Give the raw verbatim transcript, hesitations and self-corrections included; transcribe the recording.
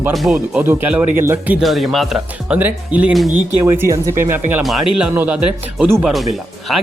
ಬರ್ಬೋದು. ಅದು ಕೆಲವರಿಗೆ ಲಕ್ ಇದ್ದವರಿಗೆ ಮಾತ್ರ. ಅಂದರೆ ಇಲ್ಲಿಗೆ ನಿಮ್ಗೆ E K Y C, N C P mapping ಎಲ್ಲ ಮಾಡಿಲ್ಲ ಅನ್ನೋದಾದರೆ ಅದು ಬರೋದಿಲ್ಲ. ಹಾಗೆ.